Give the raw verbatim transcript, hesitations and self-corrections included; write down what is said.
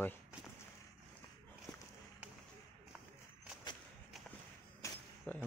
Rồi.